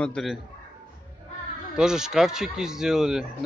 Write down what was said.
Смотри. Тоже шкафчики сделали.